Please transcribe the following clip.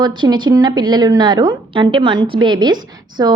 చిన్న చిన్న పిల్లలు ఉన్నారు, అంటే months babies. So.